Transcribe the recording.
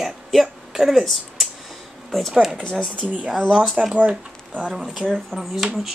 Yep, kind of is. But it's better because that's the TV. I lost that part, but I don't really care if I don't use it much.